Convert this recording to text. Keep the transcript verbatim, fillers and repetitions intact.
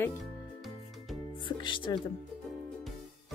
Sıkıştırdım.